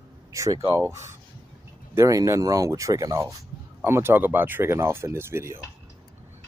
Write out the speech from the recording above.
Trick off. There ain't nothing wrong with tricking off. I'm going to talk about tricking off in this video.